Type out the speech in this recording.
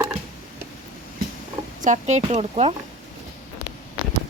ചക്ക ഇട്ട് കൊടുക്കുക.